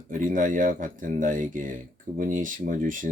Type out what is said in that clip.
어린아이와 같은 나에게 그분이 심어주신